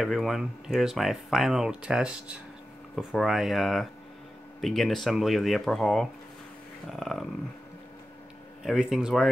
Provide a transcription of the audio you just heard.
Everyone, here's my final test before I begin assembly of the upper hull. Everything's wired.